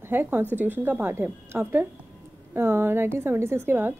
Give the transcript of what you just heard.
है, कॉन्स्टिट्यूशन का पार्ट है। आफ्टर 1976 के बाद।